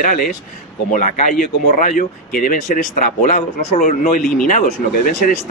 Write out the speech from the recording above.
Como Lacalle, como Rayo, que deben ser extrapolados, no solo no eliminados, sino que deben ser